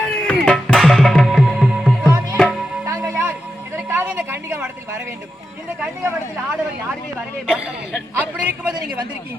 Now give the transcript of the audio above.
சுவாமி, தாங்கள் யார்? எதற்காக இந்த கன்னிகா மடத்தில் வர வேண்டும்? இந்த கன்னிகா மடத்தில் ஆடவர் யாருமே வரவே மாட்டார்கள். அப்படி இருக்கும்போது நீங்க வந்திருக்கீங்க.